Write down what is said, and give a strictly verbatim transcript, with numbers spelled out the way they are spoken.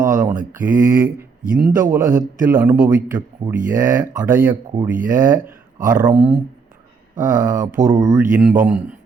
இல்லாதவனுக்கு இந்த உலகத்தில் அனுபவிக்கக்கூடிய, அடையக்கூடிய அறம், பொருள், இன்பம்.